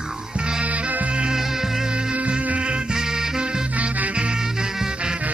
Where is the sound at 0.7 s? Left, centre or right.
Right.